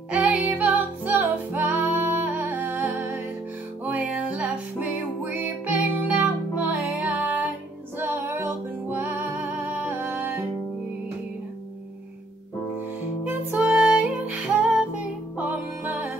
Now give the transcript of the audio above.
Able to fight. When you left me weeping, now my eyes are open wide. It's weighing heavy on my